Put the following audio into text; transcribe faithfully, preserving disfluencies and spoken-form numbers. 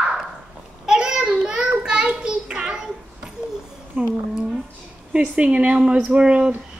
Aww. You're singing Elmo's World.